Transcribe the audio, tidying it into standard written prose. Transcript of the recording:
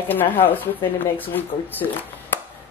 In the house within the next week or two.